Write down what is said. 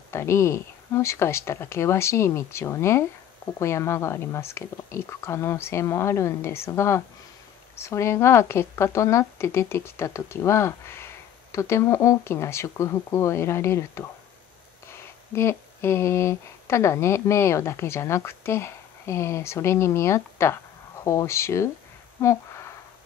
たり、もしかしたら険しい道をね、ここ山がありますけど、行く可能性もあるんですが、それが結果となって出てきた時は、とても大きな祝福を得られると。で、ただね、名誉だけじゃなくて、それに見合った報酬も。